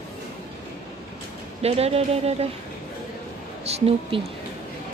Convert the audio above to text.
Da da da da da da. Snoopy.